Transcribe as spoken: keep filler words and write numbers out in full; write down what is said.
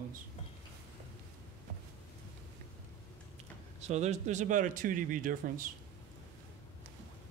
So there's, there's about a two D B difference.